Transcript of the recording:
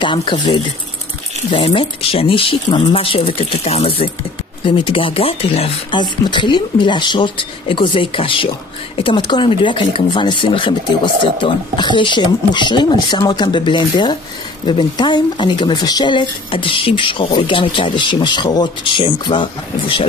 טעם כבד. והאמת שאני אישית ממש אוהבת את הטעם הזה ומתגעגעת אליו. אז מתחילים מלהשרות אגוזי קשיו. את המתכון המדויק אני כמובן אשים לכם בתיאור הסרטון. אחרי שהם מושרים אני שמה אותם בבלנדר, ובינתיים אני גם מבשלת עדשים שחורות, וגם את העדשים השחורות שהן כבר מבושלות.